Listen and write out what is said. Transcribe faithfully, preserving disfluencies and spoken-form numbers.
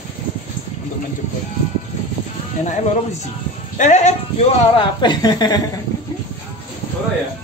Untuk menjemput. Enaknya loro apa siji? Eh, eh, yo ora ape. Loro ya?